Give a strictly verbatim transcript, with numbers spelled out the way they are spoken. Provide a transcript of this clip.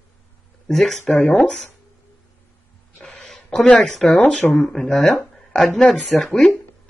Expériences. Première expérience, شوف هنايا عندنا هاد ال circuit.